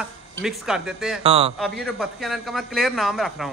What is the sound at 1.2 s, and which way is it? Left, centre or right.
Speech, centre.